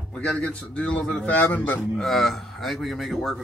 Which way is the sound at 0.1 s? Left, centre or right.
Left.